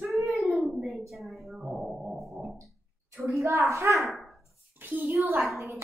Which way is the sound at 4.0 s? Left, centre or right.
Centre.